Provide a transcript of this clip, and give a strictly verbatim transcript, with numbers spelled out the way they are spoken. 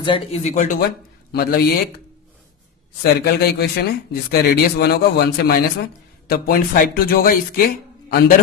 Z is equal to one, मतलब ये एक सर्कल का इक्वेशन है जिसका रेडियस वन होगा, वन से माइनस वन, तो point five to जो होगा इसके अंदर।